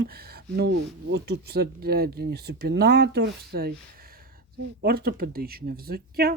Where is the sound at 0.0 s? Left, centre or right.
Right.